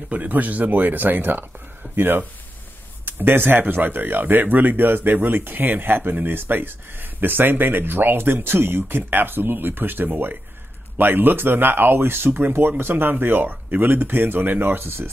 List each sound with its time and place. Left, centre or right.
0.1 s speech: right